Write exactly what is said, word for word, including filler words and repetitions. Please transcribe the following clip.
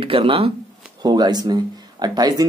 करना होगा। इसमें अट्ठाईस दिन।